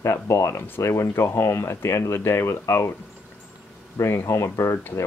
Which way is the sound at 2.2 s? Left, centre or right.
Left.